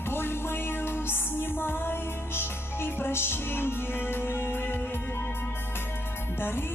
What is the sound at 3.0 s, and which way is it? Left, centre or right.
Music, left.